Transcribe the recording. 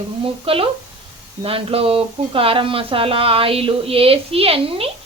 ముక్కలు దాంట్లో ఉప్పు, కారం, మసాలా, ఆయిల్ వేసి అన్నీ.